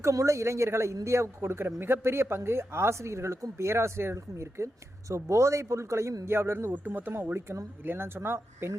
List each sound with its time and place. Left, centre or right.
0.0 s speech: right
6.7 s speech: right